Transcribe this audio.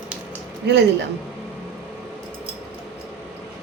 ঢেলে দিলাম।